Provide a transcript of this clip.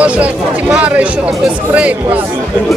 Тоже Тимара еще такой спрей классный.